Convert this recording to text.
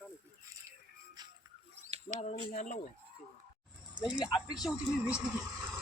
नारळ मी ह्याला लावू. म्हणजे अपेक्षा होती मी 20 निघी.